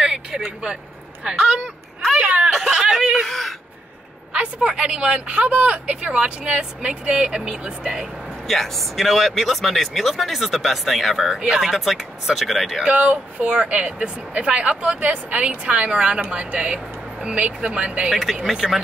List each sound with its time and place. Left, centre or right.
0.0 s vehicle: centre
1.2 s a woman's voice: right
2.7 s speech: centre
3.3 s speech: centre
4.6 s speech: right
8.5 s speech: centre
11.4 s speech: centre
11.7 s speech: centre
12.8 s a woman's voice: right
14.8 s a woman's voice: right
18.1 s speech: centre